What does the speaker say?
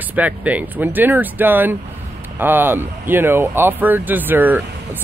Expect things. When dinner's done, you know, offer dessert.